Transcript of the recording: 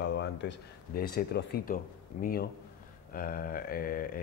Antes, de ese trocito mío.